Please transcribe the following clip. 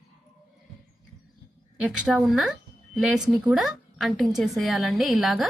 Extra ఉన్న లేస్ని కూడా అంటించేసేయాలండి ఇలాగా.